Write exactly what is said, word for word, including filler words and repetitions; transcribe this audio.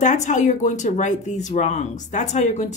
That's how you're going to right these wrongs. That's how you're going to